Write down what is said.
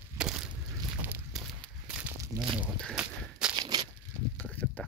Ну вот. Как-то так.